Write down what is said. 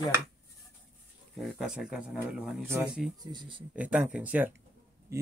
Que acá se alcanzan a ver los anillos así, es tangencial.